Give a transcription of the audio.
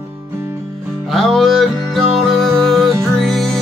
I'm working on a dream.